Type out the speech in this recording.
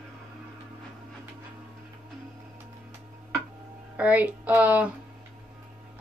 Alright.